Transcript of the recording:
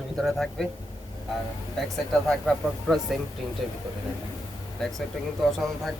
ভিতরে থাকবে। আর ব্যাক সাইডটা থাকবে আপনার পুরো সেম প্রিন্টের ভিতরে। দেখেন, ব্যাক সাইডটা কিন্তু অসাধারণ থাকবে।